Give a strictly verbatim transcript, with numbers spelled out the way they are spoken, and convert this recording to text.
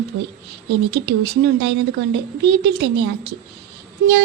പോയി. എനിക്ക് ട്യൂഷൻ ഉണ്ടായിരുന്നത് കൊണ്ട് വീട്ടിൽ തന്നെ ആക്കി. ഞാൻ.